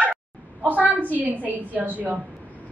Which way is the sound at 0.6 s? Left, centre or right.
Right.